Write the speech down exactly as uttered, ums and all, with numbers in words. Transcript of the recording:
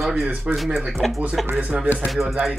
Y después me recompuse, pero ya se me había salido el aire.